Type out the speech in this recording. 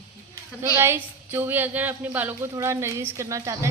तो गाइस जो भी अगर अपने बालों को थोड़ा नरिश करना चाहता है।